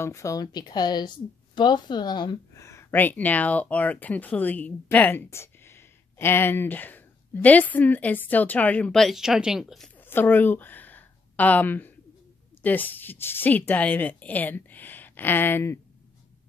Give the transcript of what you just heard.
Phone because both of them right now are completely bent. And this is still charging, but it's charging through this seat that I'm in. And